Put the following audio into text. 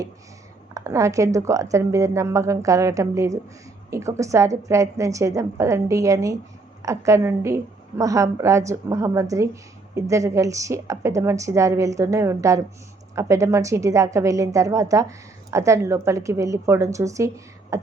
నాకెందుకో అతని మీద నమ్మకం కలగటం లేదు. ఇంకొకసారి ప్రయత్నం చేద్దాం పదండి అని అక్కడి నుండి మహారాజు మహామంత్రి ఇద్దరు కలిసి ఆ పెద్ద మనిషి దారి వెళ్తూనే ఉంటారు. ఆ పెద్ద మనిషి ఇంటి దాకా వెళ్ళిన తర్వాత అతను లోపలికి వెళ్ళిపోవడం చూసి.